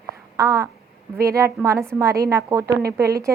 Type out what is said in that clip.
ఆ విరాట్ మనసు మారి నా కూతుర్ని పెళ్లి.